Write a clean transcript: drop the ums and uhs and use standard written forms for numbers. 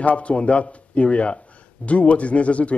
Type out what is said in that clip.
Have to, on that area, do what is necessary to